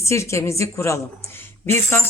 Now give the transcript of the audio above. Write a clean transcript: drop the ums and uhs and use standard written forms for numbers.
Sirkemizi kuralım. Birkaç